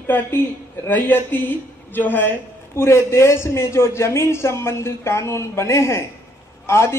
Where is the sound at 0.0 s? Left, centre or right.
Left.